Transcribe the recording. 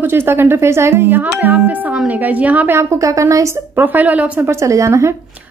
कुछ इस तरह का इंटरफेस आएगा। यहाँ पे आपके सामने गाइस, यहाँ पे आपको क्या करना है, इस प्रोफाइल वाले ऑप्शन पर चले जाना है।